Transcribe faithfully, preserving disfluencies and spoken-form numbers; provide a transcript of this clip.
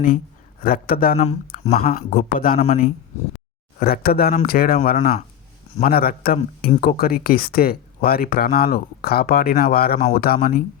రక్తదానం మహా గొప్పదానమని, రక్తదానం చేయడం వలన మన రక్తం ఇంకొకరికి ఇస్తే వారి ప్రాణాలు కాపాడిన వారం అవుతామని.